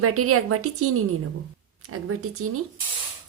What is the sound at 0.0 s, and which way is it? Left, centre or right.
A woman's voice, right.